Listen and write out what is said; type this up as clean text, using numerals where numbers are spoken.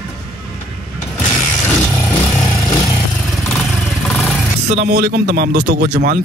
अस्सलामुअलैकुम तमाम दोस्तों को जमाल।